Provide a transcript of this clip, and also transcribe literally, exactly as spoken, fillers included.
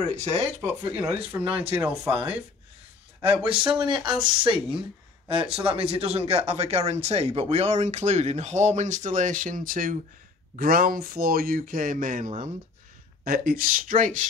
Its age, but for, you know, it's from nineteen oh five. Uh, we're selling it as seen, uh, so that means it doesn't get have a guarantee, but we are including home installation to ground floor U K mainland. Uh, it's straight